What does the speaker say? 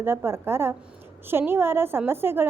ಪ್ರಕಾರ ಶನಿವಾರ ಸಮಸ್ಯೆಗಳ.